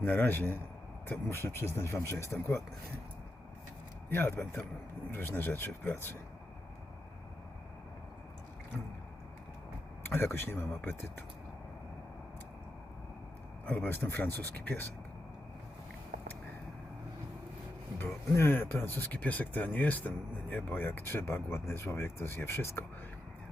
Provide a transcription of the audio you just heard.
Na razie to muszę przyznać wam, że jestem głodny. Jadłem tam różne rzeczy w pracy. Ale jakoś nie mam apetytu. Albo jestem francuski piesek. Bo nie, francuski piesek to ja nie jestem, nie, bo jak trzeba, głodny człowiek to zje wszystko.